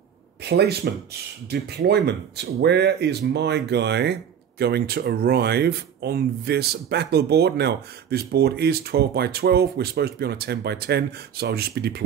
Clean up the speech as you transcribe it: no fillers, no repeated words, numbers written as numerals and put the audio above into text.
Placement, deployment. Where is my guy going to arrive on this battle board? Now, this board is 12 by 12. We're supposed to be on a 10 by 10, so I'll just be deploying.